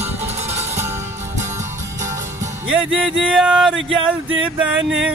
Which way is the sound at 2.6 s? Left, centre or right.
Centre.